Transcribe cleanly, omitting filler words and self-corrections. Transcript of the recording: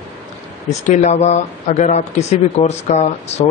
इसके अलावा अगर आप किसी भी कोर्स का